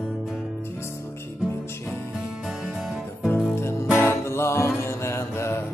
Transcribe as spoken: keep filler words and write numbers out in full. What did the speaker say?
But you still keep me chained to the fountain and the longing and the.